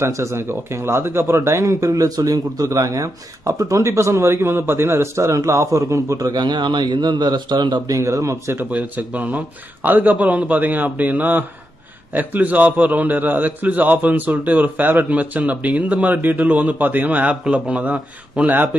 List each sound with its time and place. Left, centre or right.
0.0 s speech: right
1.7 s speech: right
7.9 s speech: right
8.5 s a man's voice: right